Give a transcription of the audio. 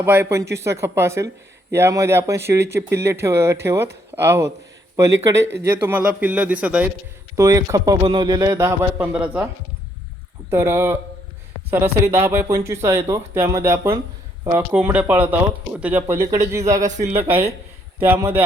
Bye 25चा खप्पा असेल. यामध्ये आपण शेळीचे पिल्ले ठेवत आहोत. पलीकडे जे तुम्हाला पिल्लं दिसत आहेत तो एक खप्पा बनवलेला आहे 10 बाय 15चा. तर सरासरी 10 बाय 25 आहे तो. त्यामध्ये आपण कोंबड्या पाळत आहोत. त्याच्या पलीकडे जी जागा शिल्लक आहे त्यामध्ये.